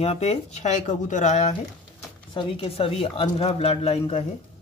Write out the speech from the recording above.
यहाँ पे 6 कबूतर आया है, सभी के सभी आंध्रा ब्लड लाइन का है।